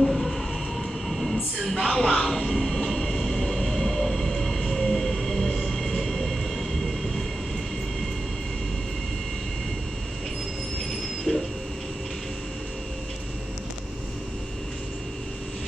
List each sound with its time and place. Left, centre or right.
0.0 s a sound: centre
1.0 s train: centre
10.9 s train: centre